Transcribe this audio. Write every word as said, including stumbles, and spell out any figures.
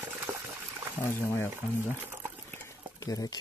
Harcama yapmanıza gerek.